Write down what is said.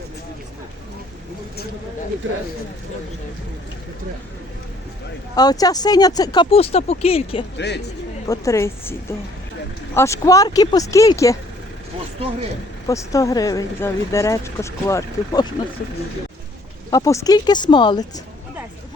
А оця синя це капуста по кільки? 30. По 30, добре. А шкварки по скільки? По 100 гривень. По 100 гривень за відеречко шкварки можна собі. А по скільки смалець?